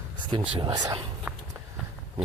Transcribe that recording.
Скінчилася.